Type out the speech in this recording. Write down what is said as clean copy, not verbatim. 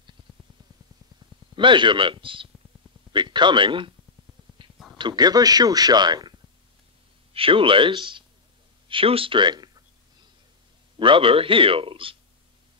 Measurements. Becoming. To give a shoe shine. Shoelace. Shoestring. Rubber heels.